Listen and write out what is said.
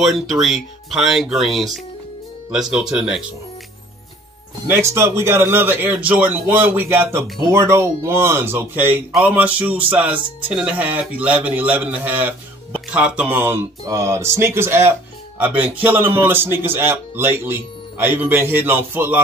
Jordan 3 Pine Greens. Let's go to the next one. Next up, we got another Air Jordan 1. We got the Bordeaux ones, okay? All my shoes size 10.5, 11, 11.5. Copped them on the SNKRS app. I've been killing them on the SNKRS app lately. I even been hitting on Foot Locker.